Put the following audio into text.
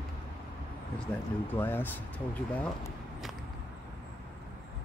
There's that new glass I told you about.